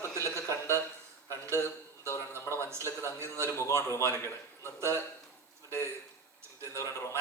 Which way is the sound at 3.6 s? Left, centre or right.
Left.